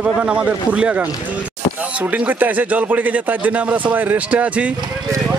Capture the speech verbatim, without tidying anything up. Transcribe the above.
পাবেন আমাদের পুরুলিয়া গান। শুটিং করতে এসে জল পড়ে গেছে, তার জন্য আমরা সবাই রেস্টে আছি।